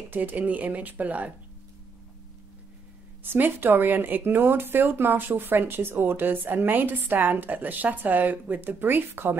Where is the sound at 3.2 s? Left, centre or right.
Right.